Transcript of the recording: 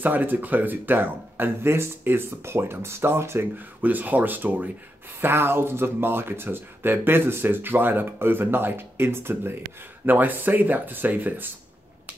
Decided to close it down. And this is the point. I'm starting with this horror story. Thousands of marketers, their businesses dried up overnight, instantly. Now, I say that to say this.